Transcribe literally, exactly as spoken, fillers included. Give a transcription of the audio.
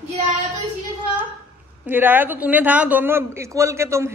गिराया तो इसी ने था। गिराया तो तूने था, दोनों इक्वल के तुम।